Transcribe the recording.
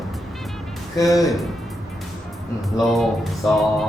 ขึ้น ลงสอง